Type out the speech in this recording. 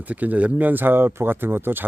특히 이제 엽면살포 같은 것도